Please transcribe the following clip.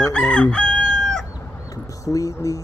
Let them completely